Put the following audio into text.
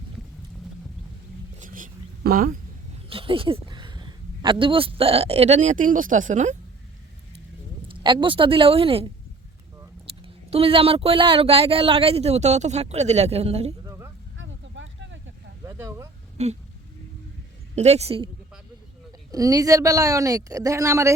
মা আর দুই বস্তা, এটা নিয়ে তিন বস্তা আছে না? এক বস্তা দিলে ওখানে তুমি যে আমার কইলা আর গায়ে গায়ে লাগাই দিতে তো অত ফাঁক করে দিলা কেমন দাঁড়ি। দেখছি নিজের বেলায় অনেক দেখেন আমার।